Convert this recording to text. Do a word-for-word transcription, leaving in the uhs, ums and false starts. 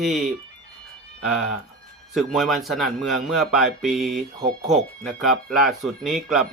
ที่ อ่าศึกมวยมันสนั่นเมืองเมื่อปลายปี หกหก นะครับ ล่าสุดนี้กลับ